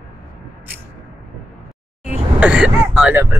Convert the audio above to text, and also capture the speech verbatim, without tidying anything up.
All of